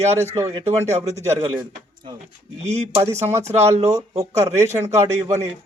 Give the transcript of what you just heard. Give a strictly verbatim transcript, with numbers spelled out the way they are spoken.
టీఆర్ఎస్లో ఎటువంటి అభివృద్ధి జరగలేదు. ఈ పది సంవత్సరాల్లో ఒక్క రేషన్ కార్డు ఇవ్వని.